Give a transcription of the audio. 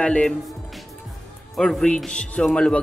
Ilalim or bridge. So maluwag.